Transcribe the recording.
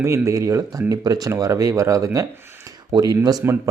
இந்த ஏரியாவில் தண்ணி பிரச்சனை வரவே வராதுங்க. ஒரு இன்வெஸ்ட்மெண்ட்.